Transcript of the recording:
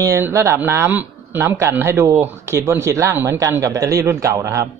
ระดับน้ำกันให้ดูขีดบนขีดล่างเหมือนกันกับแบตเตอรี่รุ่นเก่านะครับ